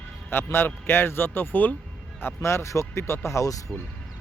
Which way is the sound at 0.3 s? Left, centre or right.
Left.